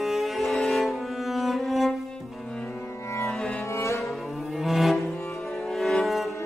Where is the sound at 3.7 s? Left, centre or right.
Left.